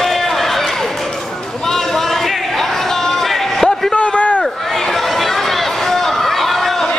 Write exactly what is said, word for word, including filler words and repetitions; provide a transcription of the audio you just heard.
Bump him over!